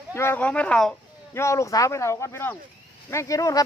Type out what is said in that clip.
ยั่วของแม่เฒ่า ยั่วเอาลูกสาวแม่เฒ่าก่อนพี่น้อง แมงจีนูนครับ